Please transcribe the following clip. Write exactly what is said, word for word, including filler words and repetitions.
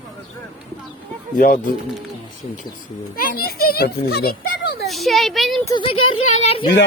Ya d- seni çok seviyorum. Ben istediğim Hepinizden. Şey, benim tuza görünce alerjim Bir.